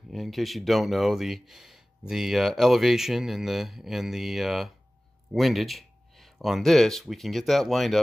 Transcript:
In case you don't know, the elevation and the windage on this, we can get that lined up.